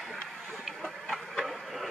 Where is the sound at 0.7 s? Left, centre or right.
Centre.